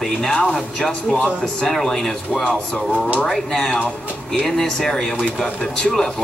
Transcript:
They now have just blocked the center lane as well. So right now, in this area, we've got the two left.